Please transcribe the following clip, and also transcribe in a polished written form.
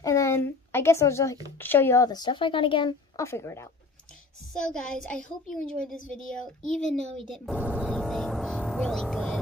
And then I guess I'll just show you all the stuff I got again. I'll figure it out. So guys, I hope you enjoyed this video, even though we didn't pull anything really good.